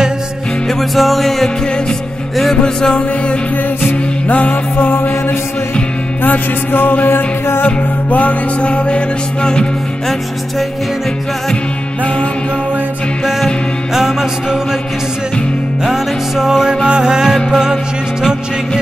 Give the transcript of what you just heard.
It was only a kiss, it was only a kiss. Now I'm falling asleep, now she's calling a cab while he's having a smoke and she's taking a drag. Now I'm going to bed and my stomach is sick and it's all in my head, but she's touching.